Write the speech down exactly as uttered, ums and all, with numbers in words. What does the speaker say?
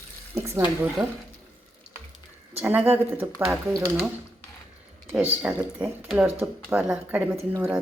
Mix ಮಾಡ್ಬೋದು. ಚೆನ್ನಾಗಾಗುತ್ತೆ ತುಪ್ಪ ಹಾಕಿದ್ರೂ ಟೇಸ್ಟ್ ಆಗುತ್ತೆ. ಕೆಲವರು ತುಪ್ಪ ಎಲ್ಲ ಕಡಿಮೆ ತಿನ್ನುವರು.